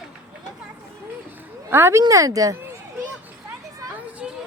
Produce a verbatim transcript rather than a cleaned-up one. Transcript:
Abin nerede?